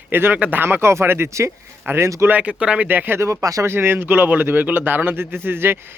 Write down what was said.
এই জন্য একটা ধামাকা অফারে দিচ্ছি। আর রেঞ্জগুলো এক এক করে আমি দেখাই দেবো, পাশাপাশি রেঞ্জগুলো বলে দেবো। এগুলো ধারণা দিতেছি যে।